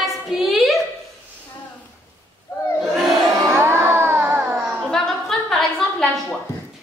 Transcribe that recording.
Inspire. On va reprendre par exemple la joie.